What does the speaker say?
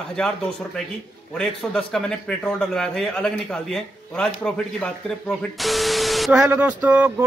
1200 रुपए की और 110 का मैंने पेट्रोल डलवाया था, ये अलग निकाल दिए हैं। और आज प्रॉफिट की बात करें, प्रॉफिट। तो हेलो दोस्तों,